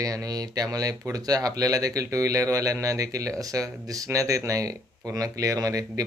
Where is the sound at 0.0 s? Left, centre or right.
Right.